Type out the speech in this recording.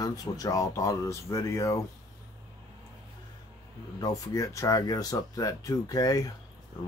What y'all thought of this video. Don't forget, try to get us up to that 2K. And